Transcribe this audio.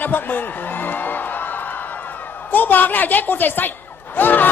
นะพวกมึง กูบอกแล้วยายกูใส่